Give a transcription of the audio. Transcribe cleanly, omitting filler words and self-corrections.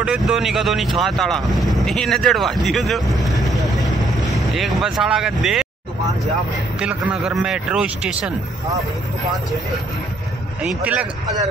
दोनी का दोनी छात आला इन्हें जड़वा दियो जो एक बस आला का दे। दुकान से आप तिलक नगर मेट्रो स्टेशन। हाँ भाई दुकान से तिलक।